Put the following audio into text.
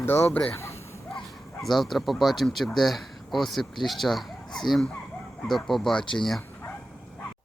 Добре. Завтра побачимо, чи буде осип кліща. Всім до побачення.